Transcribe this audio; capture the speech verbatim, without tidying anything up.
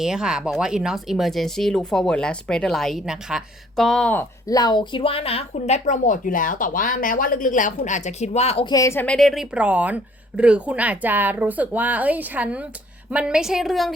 ค่ะ บอกว่า it's not emergency, look forward และ spread the light นะคะ ก็เราคิดว่านะ คุณได้โปรโมทอยู่แล้ว แต่ว่าแม้ว่าลึกๆแล้วคุณอาจจะคิดว่า โอเค ฉันไม่ได้รีบร้อน หรือคุณอาจจะรู้สึกว่า เอ้ย ฉัน มันไม่ใช่เรื่อง